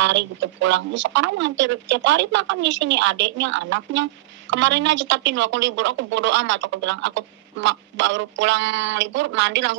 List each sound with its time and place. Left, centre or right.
0.0 s speech: right